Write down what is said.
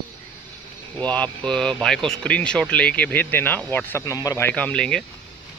वो आप भाई को स्क्रीनशॉट लेके भेज देना, व्हाट्सअप नंबर भाई का हम लेंगे।